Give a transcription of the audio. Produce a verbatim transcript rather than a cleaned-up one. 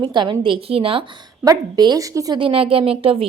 আমি কমেন্ট দেখি না, বাট বেশ কিছুদিন আগে আমি একটা।